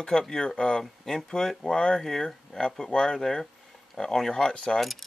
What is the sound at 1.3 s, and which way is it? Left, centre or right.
Speech, centre.